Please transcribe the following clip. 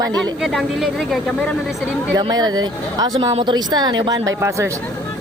Dili. Kay ang dili diri kay gamay ra man residente. Gamay ra diri. Ah, sa mga motorista na ni uban bypassers.